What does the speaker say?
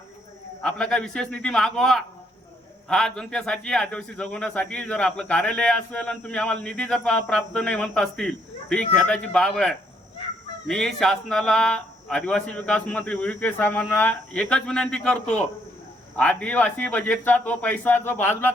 आपला काय विशेष निधी मागवा. हा जनतेसाठी, आदिवासी जगवण्यासाठी जर आपलं कार्यालय असेल आणि तुम्ही आम्हाला निधी जर प्राप्त नाही म्हणत असतील, तर ही खेदाची बाब आहे. मी शासनाला, आदिवासी विकास मंत्री विखे साहेबांना एकच विनंती करतो, आदिवासी बजेटचा तो पैसा जो बाजूला.